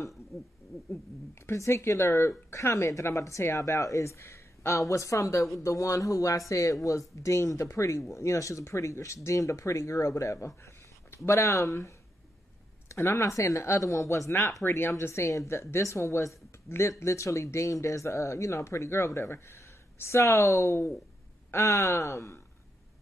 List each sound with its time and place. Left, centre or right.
0.3 s speech: centre
1.4 s speech: left